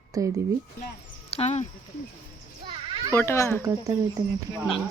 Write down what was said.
ಇದ್ದೀವಿ. ಹಾಂ, ಫೋಟೋ. ಸಖತ್ತಾಗೈತೆ ಮಾತ್ರ.